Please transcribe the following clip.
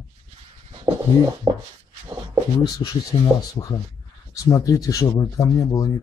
И высушите насухо. Смотрите, чтобы там не было.